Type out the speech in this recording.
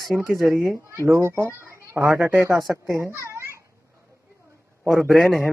के जरिए लोगों को हार्ट अटैक आ सकते हैं और ब्रेन।